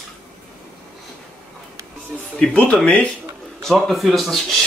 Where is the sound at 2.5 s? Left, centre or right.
Centre.